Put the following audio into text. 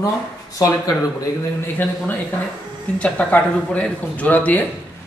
Solid কাঠের উপরে, এখানে 3-4টা কাঠের উপরে এরকম জোড়া দিয়ে।